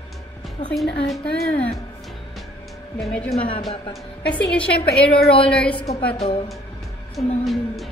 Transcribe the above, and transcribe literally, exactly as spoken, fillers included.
Okay na ata. Hindi, medyo mahaba pa. Kasi, eh, syempre, i-rollers ko pa to. Sa mga lulu.